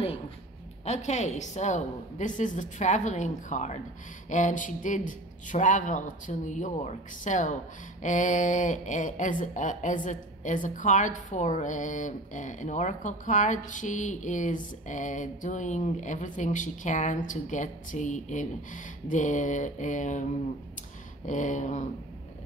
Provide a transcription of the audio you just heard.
Okay, so this is the traveling card, and she did travel to New York. So as a card for an oracle card, she is doing everything she can to get the